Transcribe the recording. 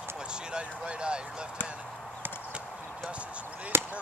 Point. See it out of your right eye. You're left-handed. See adjust it. Release.